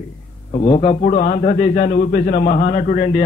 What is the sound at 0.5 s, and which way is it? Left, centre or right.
A man's voice, left.